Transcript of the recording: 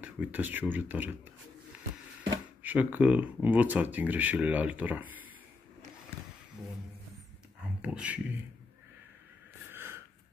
Uitați ce urât arată. Așa că învățați din greșelile altora. Bun. Am pus și